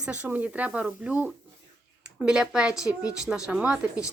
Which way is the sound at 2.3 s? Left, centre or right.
Centre.